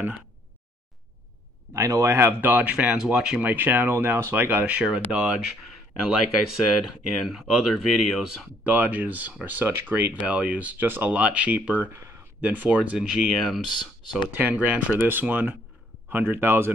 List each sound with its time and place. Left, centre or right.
1.9 s speech: right
2.4 s speech: right
3.3 s speech: right; by 8.3 s centre
8.6 s speech: right
13.2 s speech: centre
14.3 s speech: right